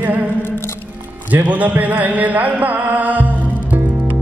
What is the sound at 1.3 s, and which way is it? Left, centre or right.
Speech, right.